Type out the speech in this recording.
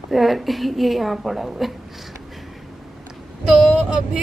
तो यार ये यहाँ पड़ा हुआ है। तो अभी।